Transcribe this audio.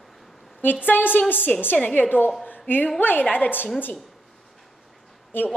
你真心显现的越多，于未来的情景，你。